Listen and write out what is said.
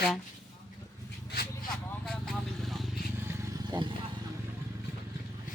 Yan. Yan.